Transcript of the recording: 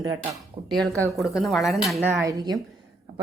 കേട്ടോ. കുട്ടികൾക്ക് കൊടുക്കുന്നത് വളരെ നല്ലതായിരിക്കും. അപ്പോൾ.